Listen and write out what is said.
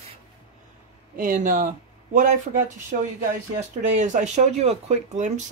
And what I forgot to show you guys yesterday is I showed you a quick glimpse